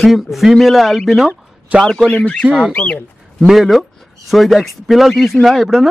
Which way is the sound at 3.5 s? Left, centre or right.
Centre.